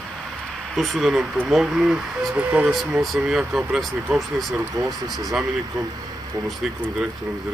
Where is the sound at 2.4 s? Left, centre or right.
Centre.